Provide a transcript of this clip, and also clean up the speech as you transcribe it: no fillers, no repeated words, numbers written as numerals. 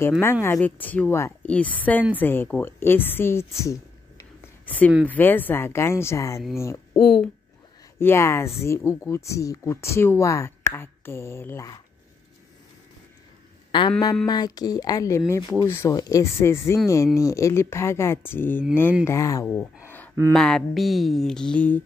Mangabe kuthiwa isenzeko esithi simveza kanjani u, yazi ukuthi kuthiwa qagela. Amamaki alemibuzo esezingeni eliphakathi nendawo mabili.